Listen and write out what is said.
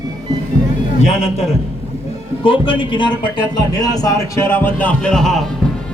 यानंतर कोकण किनारपट्ट्यातला निळासार शहरामधला असलेला हा.